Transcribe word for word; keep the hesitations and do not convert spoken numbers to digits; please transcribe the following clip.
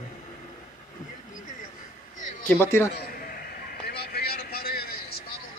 ¿Quién va a tirar? Le va a pegar Paredes. Vamos.